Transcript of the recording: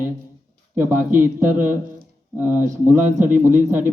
किंवा बाकी इतर मुलांसाठी, मुलींसाठी.